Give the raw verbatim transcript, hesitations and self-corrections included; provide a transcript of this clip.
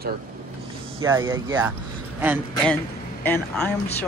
Yeah, yeah, yeah. And, and, and I'm so